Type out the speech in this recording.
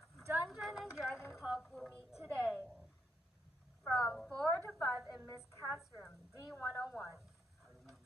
Dungeon and Dragon Club will meet today from 4 to 5 in Miss Cat's room, D101.